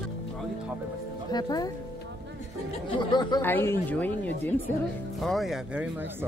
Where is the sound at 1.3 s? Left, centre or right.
Centre.